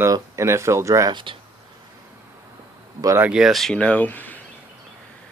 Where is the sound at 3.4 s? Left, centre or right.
Centre.